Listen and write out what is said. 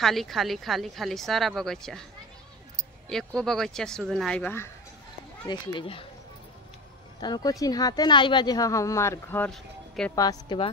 खाली खाली खाली खाली सारा बगीचा, एको बगीचा सुध नाई बा। देख लीजिए, तनको चिन्हाते ना आई बा जे हाँ हमार घर के पास के बा।